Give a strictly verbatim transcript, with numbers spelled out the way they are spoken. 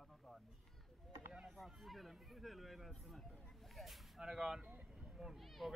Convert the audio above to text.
Katsotaan, niin ei ainakaan kysely, kysely ei välttämättä. Ainakaan mun.